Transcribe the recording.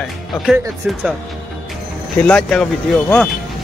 Okay, at Silchar. Phi like ïa ka video mo.